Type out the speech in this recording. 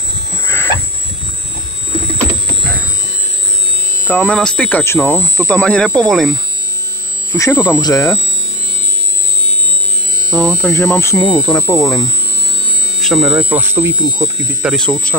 Dáme na stykač, no, to tam ani nepovolím. Slušně to tam hřeje. No, takže mám smůlu, to nepovolím. Už tam nedali plastový průchodky, teď tady jsou třeba.